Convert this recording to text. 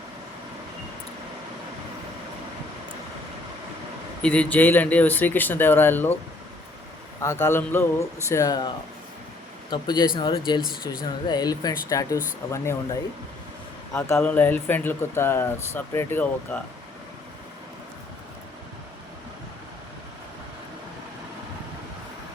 ఇది జైలు అండి. శ్రీకృష్ణదేవరాయలు ఆ కాలంలో తప్పు చేసిన వారు జైలు శిక్ష వేసిన ఎలిఫెంట్ స్టాట్యూస్ అవన్నీ ఉన్నాయి. ఆ కాలంలో ఎలిఫెంట్లకు సపరేట్గా ఒక.